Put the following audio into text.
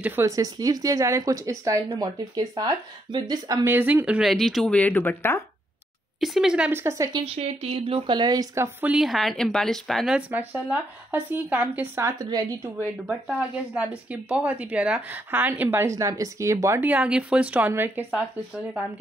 Beautiful से sleeves दिए जा रहे हैं कुछ इस स्टाइल में मोटिव के साथ with this amazing ready to wear dupatta. इसी में जनाब इसका second shade teal blue colour है, इसका fully hand embellished panels माशाल्लाह हसीन काम के साथ ready to where दुपट्टा आ गया जनाब। इसकी बहुत ही प्यारा हैंड एम्बेलिश जनाब इसकी ये बॉडी आ गई full stone work के साथ, क्रिस्टल के काम।